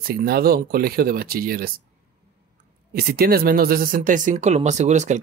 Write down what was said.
Asignado a un colegio de bachilleres. Y si tienes menos de 65, lo más seguro es que